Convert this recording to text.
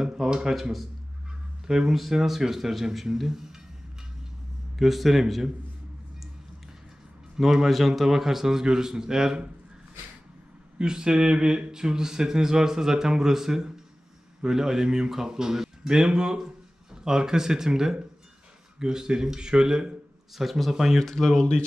Hava kaçmasın. Tabii bunu size nasıl göstereceğim şimdi? Gösteremeyeceğim. Normal janta bakarsanız görürsünüz. Eğer üst seviye bir tubeless setiniz varsa zaten burası böyle alüminyum kaplı oluyor. Benim bu arka setimde göstereyim. Şöyle saçma sapan yırtıklar olduğu için.